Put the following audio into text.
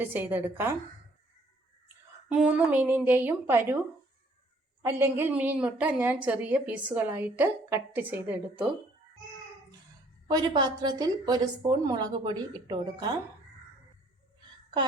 ചെയ്തെടുക്കാം. 3 മീനിന്റെയും പരു അല്ലെങ്കിൽ മീൻ മുട്ട ഞാൻ ചെറിയ പീസുകളായിട്ട് കട്ട് ചെയ്തെടുത്തു. ഒരു പാത്രത്തിൽ 1 സ്പൂൺ മുളക് പൊടി ഇട്ട് കൊടുക്കാം.